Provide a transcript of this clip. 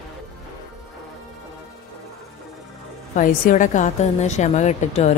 ഫൈസി ഇവിടെ കാത്തു നിന്ന് ക്ഷമ കെട്ടിട്ട്.